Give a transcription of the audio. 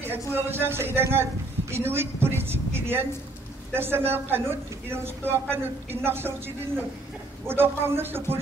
Акуерисааса илангаат инуит политиккилиан тассамеэққанут инусттуаққанут иннарлуутилиннут утоққарнуллу.